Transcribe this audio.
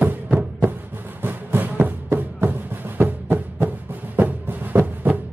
(no speech)